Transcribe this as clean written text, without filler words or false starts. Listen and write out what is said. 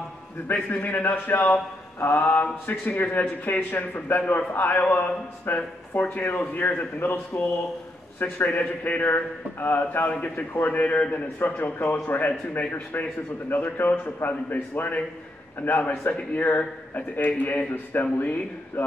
This is basically me in a nutshell. 16 years in education from Bettendorf, Iowa. Spent 14 of those years at the middle school, sixth grade educator, talent and gifted coordinator, then instructional coach, where I had two maker spaces with another coach for project-based learning. I'm now in my second year at the AEA as a STEM lead.